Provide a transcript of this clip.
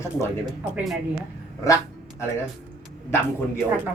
สักหน่อยได้ไหม เอาเพลงไหนดีฮะ รักอะไรนะดำคนเดียว รักดำ